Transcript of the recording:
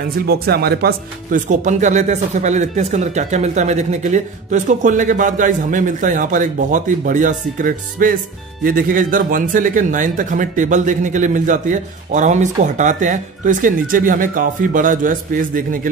Pencil box है हमारे पास, तो इसको ओपन कर लेते हैं। सबसे पहले देखते हैं इसके अंदर क्या क्या मिलता है हमें देखने के लिए। तो इसको खोलने के बाद गाइस हमें मिलता है यहाँ पर एक बहुत ही बढ़िया सीक्रेट स्पेस। ये देखिएगा इधर 1 से लेकर 9 तक हमें टेबल देखने के लिए मिल जाती है और हम इसको हटाते हैं तो इसके नीचे भी हमें काफी बड़ा जो है स्पेस देखने के लिए।